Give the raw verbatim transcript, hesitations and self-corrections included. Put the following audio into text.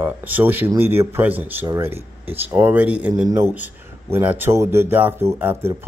Social media presence already. It's already in the notes when I told the doctor after the